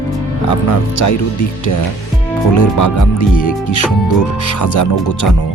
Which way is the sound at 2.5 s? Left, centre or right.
Left.